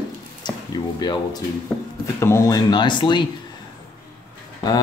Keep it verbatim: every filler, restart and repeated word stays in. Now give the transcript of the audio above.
You will be able to fit them all in nicely.